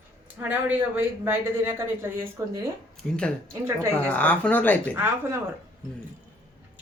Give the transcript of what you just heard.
హడావుడిగా పోయి బయట తినక ఇట్లా చేసుకొని తిని ఇంట్లో ఇంట్లో ట్రై చేసుకో. హాఫ్ అన్ అవర్లో అయిపోయింది. Half an hour.